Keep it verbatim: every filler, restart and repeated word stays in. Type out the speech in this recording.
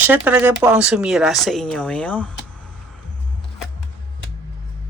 Siya talaga po ang sumira sa inyo, eh. Oh.